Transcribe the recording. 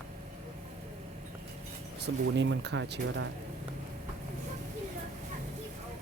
สบู่นี้มันฆ่าเชื้อได้